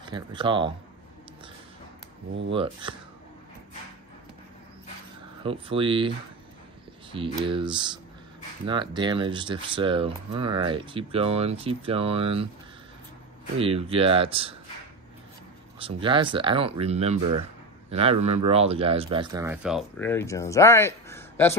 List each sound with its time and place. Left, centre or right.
0.0 s speech: centre
2.5 s speech: centre
5.4 s speech: centre
7.4 s speech: centre
13.6 s speech: centre
15.8 s speech: centre